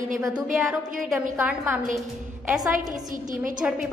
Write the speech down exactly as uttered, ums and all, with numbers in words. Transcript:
વધુ બે આરોપીઓએ ડમીકાંડ મામલે એસઆઈટીસી ટીમે ઝડપી.